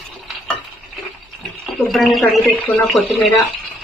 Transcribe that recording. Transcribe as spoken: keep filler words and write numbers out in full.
శుభ్రంగా కడిగి పెట్టుకున్న కొత్తిమీర.